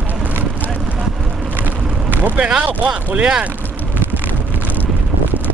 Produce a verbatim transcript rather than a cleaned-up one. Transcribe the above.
Muy pegado, Juan, Julián.